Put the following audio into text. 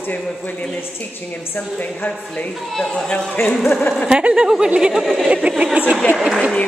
Doing with William is teaching him something, hopefully, that will help him. Hello, William. To get him a new